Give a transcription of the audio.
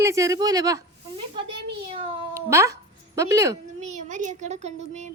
Cherry പോലെ ബാ ബാ ബബ്ലു. കിടക്കണ്ടു.